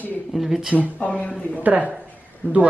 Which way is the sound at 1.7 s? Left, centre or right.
Right.